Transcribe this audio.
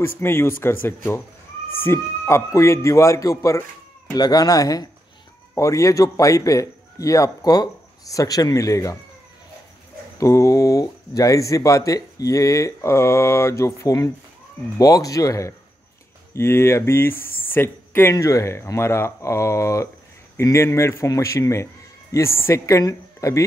इसमें यूज़ कर सकते हो। सिर्फ आपको ये दीवार के ऊपर लगाना है और ये जो पाइप है ये आपको सक्शन मिलेगा। तो जाहिर सी बात है ये जो फोम बॉक्स जो है ये अभी सेकेंड जो है हमारा Indian made foam machine में ये सेकेंड अभी।